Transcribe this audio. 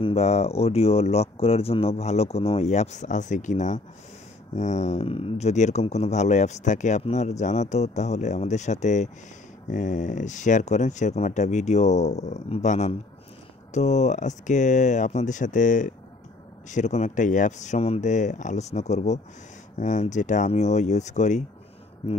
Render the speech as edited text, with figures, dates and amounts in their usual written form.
কিংবা audio lock করার জন্য ভালো কোনো অ্যাপস আছে কি না। যদি এরকম কোনো ভালো অ্যাপস থাকে আপনার জানা, তো তাহলে আমাদের সাথে শেয়ার করেন, সেরকম একটা ভিডিও বানান। তো আজকে আপনাদের সাথে সেরকম একটা অ্যাপস সম্বন্ধে আলোচনা করব, যেটা আমিও ইউজ করি।